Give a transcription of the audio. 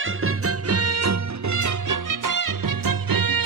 (no speech)